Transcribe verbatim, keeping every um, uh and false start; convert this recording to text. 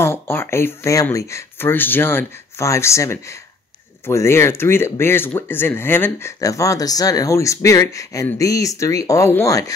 Are a family. First John five seven. For there are three that bears witness in heaven, the Father, Son, and Holy Spirit, and these three are one.